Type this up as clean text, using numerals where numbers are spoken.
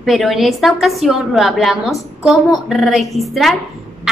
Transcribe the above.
Pero en esta ocasión lo hablamos cómo registrar.